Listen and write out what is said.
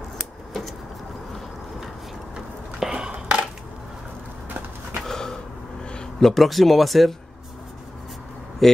Lo próximo va a ser